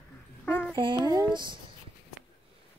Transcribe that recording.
What else?